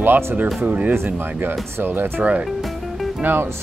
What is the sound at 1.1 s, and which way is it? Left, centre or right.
Speech, right.